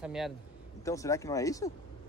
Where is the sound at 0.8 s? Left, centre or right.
Centre.